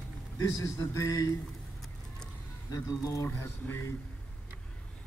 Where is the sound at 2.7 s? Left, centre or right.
Left.